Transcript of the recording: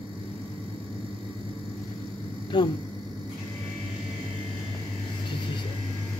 Там.